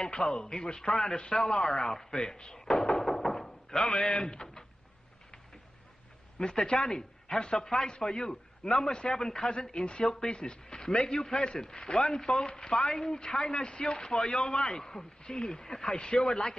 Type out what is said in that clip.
Clothes. He was trying to sell our outfits. Come in. Mr. Johnny, have surprise for you. Number 7 cousin in silk business. Make you present. One bolt fine China silk for your wife. Oh, gee, I sure would like to.